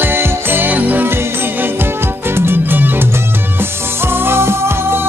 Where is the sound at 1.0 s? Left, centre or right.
Right.